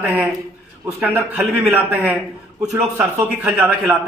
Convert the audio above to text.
हैं, उसके अंदर खल भी मिलाते हैं, कुछ लोग सरसों की खल ज़्यादा खिलाते।